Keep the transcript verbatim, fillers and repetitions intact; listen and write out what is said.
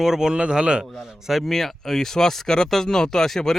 वर बोलणं झालं. हो, झालं. साहेब, मी विश्वास करतच नव्हतो असे बरेच.